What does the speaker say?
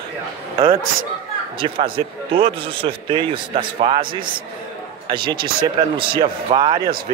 Antes de fazer todos os sorteios das fases, a gente sempre anuncia várias vezes.